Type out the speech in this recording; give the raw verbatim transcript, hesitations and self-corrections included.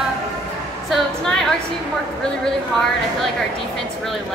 So tonight our team worked really, really hard. I feel like our defense really led.